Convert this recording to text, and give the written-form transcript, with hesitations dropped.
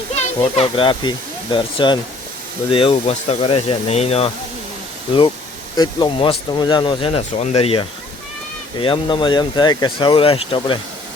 Photography, દર્શન બધું એવું મસ્ત કરે છે. અહીંનો લુક એટલો મસ્ત મજાનો છે ને, સૌંદર્ય, કે એમનેમ જ એમ થાય કે સૌરાષ્ટ્ર આપણે.